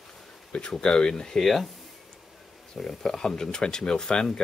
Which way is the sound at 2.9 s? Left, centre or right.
Centre.